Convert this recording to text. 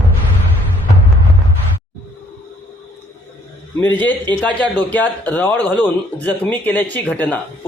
मिरजेत एकाच्या डोक्यात रॉड घालून जखमी केल्याची घटना.